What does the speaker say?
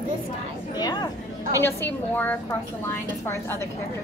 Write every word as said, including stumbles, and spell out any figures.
This guy. Yeah. And you'll see more across the line as far as other characters.